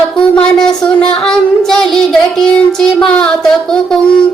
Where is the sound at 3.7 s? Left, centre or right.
Centre.